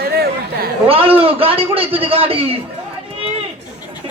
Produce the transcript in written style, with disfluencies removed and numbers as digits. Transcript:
वाळू गाडी कुठे आहे तुझी गाडी?